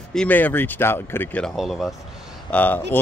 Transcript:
He may have reached out and couldn't get a hold of us.